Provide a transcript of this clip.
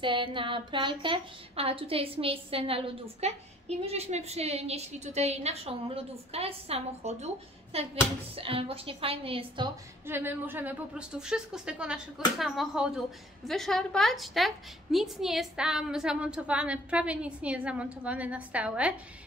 Na pralkę, a tutaj jest miejsce na lodówkę. I my żeśmy przynieśli tutaj naszą lodówkę z samochodu. Tak więc właśnie fajne jest to, że my możemy po prostu wszystko z tego naszego samochodu wyszarbać, tak? Nic nie jest tam zamontowane, prawie nic nie jest zamontowane na stałe.